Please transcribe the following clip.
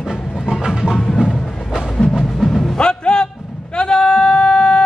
Hadap kanan.